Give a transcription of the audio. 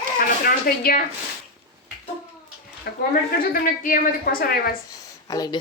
હાલો, ત્રણ થઈ ગયા. કોમેન્ટ કરજો તમને કયામાંથી પસંદ આવ્યા છે. હાલો.